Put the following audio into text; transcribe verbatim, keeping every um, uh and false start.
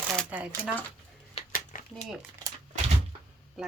ตายตายพี่น้อง นี่